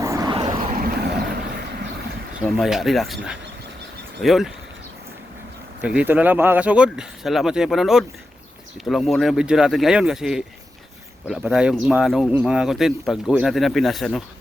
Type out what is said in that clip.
So mamaya relax na. So yun. Kaya dito na lang mga kasugod. Salamat sa inyong panonood. Dito lang muna yung video natin ngayon kasi wala pa tayong manong mga content. Pag uwi natin ng Pinas, ano.